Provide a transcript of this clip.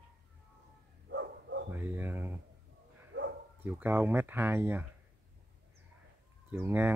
Vậy chiều cao 1,2 m nha, chiều ngang.